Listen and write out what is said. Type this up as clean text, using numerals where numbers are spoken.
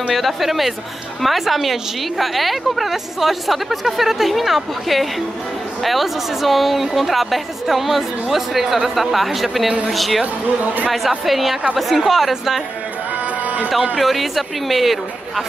No meio da feira mesmo. Mas a minha dica é comprar nessas lojas só depois que a feira terminar, porque elas vocês vão encontrar abertas até umas 2, 3 horas da tarde, dependendo do dia. Mas a feirinha acaba 5 horas, né? Então prioriza primeiro a